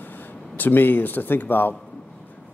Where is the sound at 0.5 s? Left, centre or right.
Left.